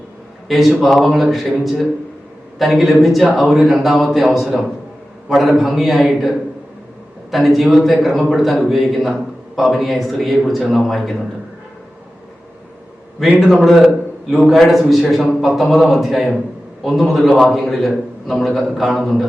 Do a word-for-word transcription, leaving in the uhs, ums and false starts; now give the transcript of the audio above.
യേശു പാപങ്ങളെ ക്ഷമിച്ച് തനിക്ക് ലഭിച്ച ആ ഒരു രണ്ടാമത്തെ അവസരം വളരെ ഭംഗിയായിട്ട് തന്റെ ജീവിതത്തെ ക്രമപ്പെടുത്താൻ ഉപയോഗിക്കുന്ന പാപിനിയായ സ്ത്രീയെക്കുറിച്ച് നാം വായിക്കുന്നുണ്ട്. വീണ്ടും നമ്മൾ ലൂക്കായുടെ സുവിശേഷം പത്തൊമ്പതാം അധ്യായം ഒന്നു മുതലുള്ള വാക്യങ്ങളിൽ നമ്മൾ കാണുന്നുണ്ട്.